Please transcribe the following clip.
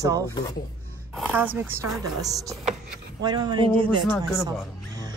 Cosmic Stardust. Why do I want to do that to myself? About them?